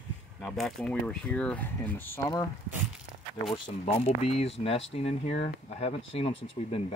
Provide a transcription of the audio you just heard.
Now back when we were here in the summer, there were some bumblebees nesting in here. I haven't seen them since we've been